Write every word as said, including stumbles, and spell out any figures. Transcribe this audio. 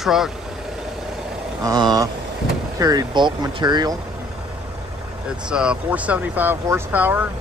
Truck uh, carried bulk material. It's uh, four seventy-five horsepower.